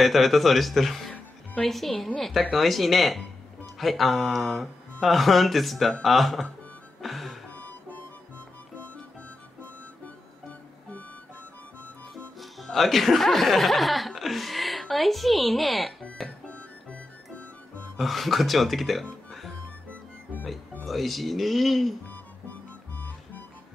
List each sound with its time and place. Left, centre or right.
0.0 s speech: centre
7.0 s music: centre
7.5 s music: left
12.4 s speech: centre
16.3 s music: left
17.9 s speech: centre
20.8 s speech: centre
22.0 s music: left